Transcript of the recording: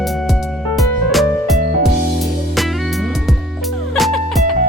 (no speech)